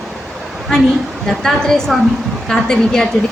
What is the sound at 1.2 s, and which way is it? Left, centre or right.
A woman's voice, centre.